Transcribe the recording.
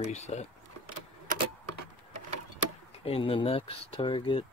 Reset. Okay, and the next target